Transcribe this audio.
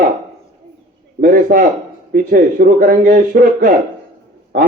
मेरे साथ पीछे शुरू करेंगे, शुरू कर।